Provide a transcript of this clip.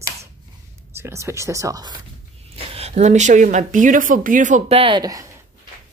Just gonna switch this off. And let me show you my beautiful, beautiful bed.